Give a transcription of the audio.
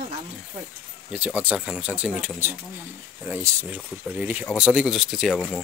यो चाहिँ अचार खानु साँच्चै मिठो हुन्छ। र यस मेरो खुर्पा रेडी। अब सधैँको जस्तो चाहिँ अब म।